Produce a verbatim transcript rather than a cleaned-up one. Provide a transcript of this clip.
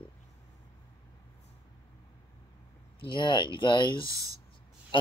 Yeah, you guys.